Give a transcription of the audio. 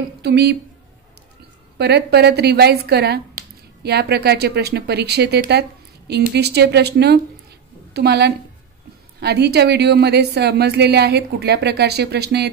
तुम्ही परत परत रिवाईज करा. या प्रकारचे प्रश्न परीक्षेत येतात. इंग्लिशचे प्रश्न तुम्हाला आधीच्या व्हिडिओमध्ये समजलेले आहेत, कुठल्या प्रकारचे प्रश्न.